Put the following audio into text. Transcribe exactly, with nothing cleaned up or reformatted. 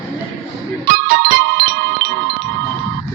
(no speech)